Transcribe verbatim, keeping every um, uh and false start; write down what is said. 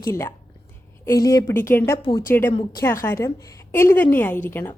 ഇല്ല. എലിയെ പിടിക്കേണ്ട പൂച്ചയുടെ മുഖ്യാഹാരം എലി തന്നെയായിരിക്കണം.